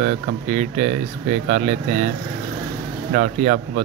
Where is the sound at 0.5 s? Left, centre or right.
Right.